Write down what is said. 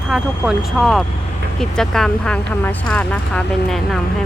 ถ้าทุกคนชอบกิจกรรมทางธรรมชาตินะคะ เป็นแนะนำให้